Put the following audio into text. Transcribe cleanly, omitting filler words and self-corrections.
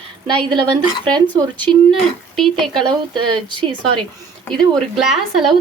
நான் இதில் வந்து ஃப்ரெண்ட்ஸ் ஒரு சின்ன டீ தேக்களவு, சாரி, இது ஒரு கிளாஸ் அளவு.